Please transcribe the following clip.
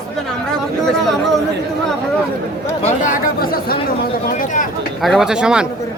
আগা বছর সমান।